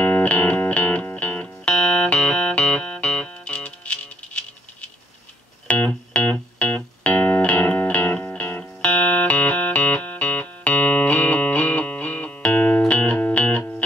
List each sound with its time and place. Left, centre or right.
0.0 s music: left
5.7 s music: left
8.8 s music: left